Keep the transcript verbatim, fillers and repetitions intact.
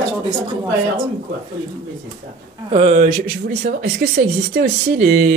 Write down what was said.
D'esprit, en fait. Quoi. Faut les trouver, c'est ça. Euh, je, je voulais savoir, est-ce que ça existait aussi les